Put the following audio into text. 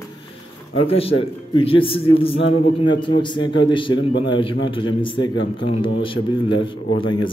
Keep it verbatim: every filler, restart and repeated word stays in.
Arkadaşlar, ücretsiz yıldızname bakımı yaptırmak isteyen kardeşlerim bana Ercüment Hocam Instagram kanalından ulaşabilirler. Oradan yazabilirler.